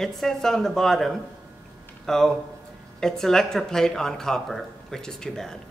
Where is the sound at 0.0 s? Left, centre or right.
Centre.